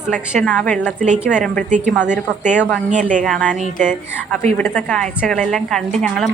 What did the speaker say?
Reflection ആ വെള്ളത്തിലേക്ക് വരുമ്പോഴത്തേക്കും അതൊരു പ്രത്യേക ഭംഗിയല്ലേ കാണാനായിട്ട്. അപ്പോൾ ഇവിടുത്തെ കാഴ്ചകളെല്ലാം കണ്ട് ഞങ്ങൾ.